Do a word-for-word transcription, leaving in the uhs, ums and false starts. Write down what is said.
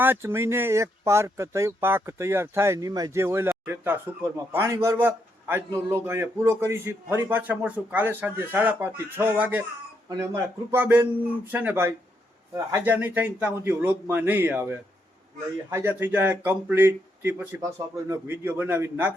પાંચ મહિને એક પાર્ક તૈ- પાક તૈયાર થાય ને એમાં જે ઓલા ખેતા સુપરમાં પાણી વારવા. આજનો વ્લોગ અહીંયા પૂરો કરીશું. ફરી પાછા મળશું કાલે સાંજે સાડા પાંચથી છ વાગે. અને અમારા કૃપાબેન છે ને ભાઈ, હાજર નહીં થાય ને ત્યાં સુધી વ્લોગમાં નહીં આવે, એટલે એ હાજર થઈ જાય કમ્પ્લીટ, પછી પાછો આપણો એનો વિડીયો બનાવીને નાખ.